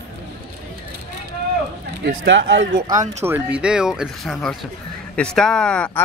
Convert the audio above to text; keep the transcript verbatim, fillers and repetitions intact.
Está algo ancho el video. Está.